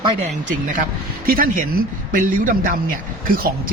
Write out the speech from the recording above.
ป้ายแดงจริงนะครับ ที่ท่านเห็นเป็นริ้วดำๆเนี่ยคือของจริง